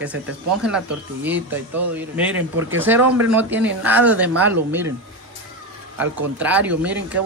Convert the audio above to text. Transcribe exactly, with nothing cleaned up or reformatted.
Que se te esponje la tortillita y todo, miren. Miren, porque ser hombre no tiene nada de malo, miren. Al contrario, miren qué